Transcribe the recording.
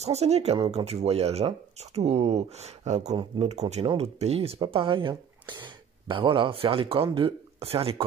Se renseigner quand même quand tu voyages, hein. Surtout un autre continent, d'autres pays, c'est pas pareil, hein. Ben voilà, faire les cornes.